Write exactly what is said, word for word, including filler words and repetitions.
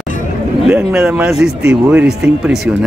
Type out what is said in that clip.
Vean nada más este Boer, está impresionante.